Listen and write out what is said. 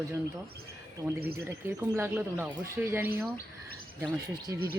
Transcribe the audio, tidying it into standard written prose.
পর্যন্ত। তোমাদের ভিডিওটা কীরকম লাগলো তোমরা অবশ্যই জানিও। জামাই ষষ্ঠীর ভিডিও।